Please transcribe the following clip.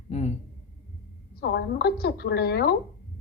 อืม สอยมันก็เจ็บอยู่แล้ว